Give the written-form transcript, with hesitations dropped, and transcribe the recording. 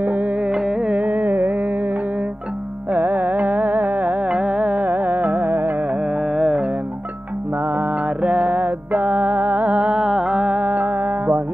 Narada.